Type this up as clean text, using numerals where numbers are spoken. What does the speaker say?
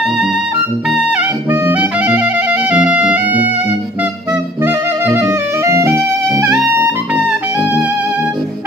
(no speech)